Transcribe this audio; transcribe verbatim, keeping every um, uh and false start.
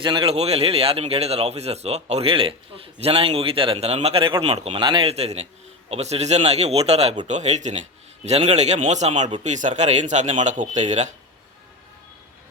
ಜನಗಳಿಗೆ ಹೋಗಿ ಅಲ್ಲಿ ಹೇಳಿ, ಯಾರು ನಿಮ್ಗೆ ಹೇಳಿದಾರೆ ಆಫೀಸರ್ಸು, ಅವ್ರಿಗೆ ಹೇಳಿ ಜನ ಹಿಂಗೆ ಉಗಿತಾರೆ ಅಂತ. ನನ್ನ ಮಕ ರೆಕಾರ್ಡ್ ಮಾಡ್ಕೊಂಬ. ನಾನೇ ಹೇಳ್ತಾ ಇದ್ದೀನಿ, ಒಬ್ಬ ಸಿಟಿಸನ್ ಆಗಿ, ವೋಟರ್ ಆಗಿಬಿಟ್ಟು ಹೇಳ್ತೀನಿ, ಜನಗಳಿಗೆ ಮೋಸ ಮಾಡಿಬಿಟ್ಟು ಈ ಸರ್ಕಾರ ಏನು ಸಾಧನೆ ಮಾಡೋಕೆ ಹೋಗ್ತಾ ಇದ್ದೀರಾ?